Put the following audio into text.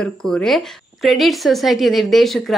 ಕೋರೆ, credit ಸೊಸೈಟಿಯ ನಿರ್ದೇಶಕರ.